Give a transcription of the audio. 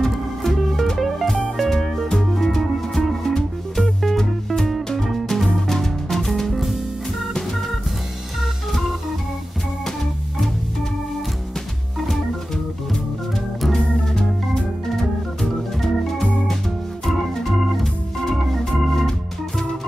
(no speech)